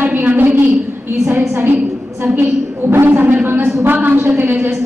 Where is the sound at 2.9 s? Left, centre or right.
Right.